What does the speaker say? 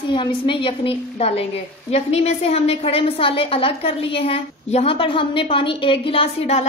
ही हम इसमें यखनी डालेंगे। यखनी में से हमने खड़े मसाले अलग कर लिए हैं। यहाँ पर हमने पानी 1 गिलास ही डाला।